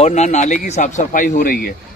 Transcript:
और ना नाले की साफ सफाई हो रही है।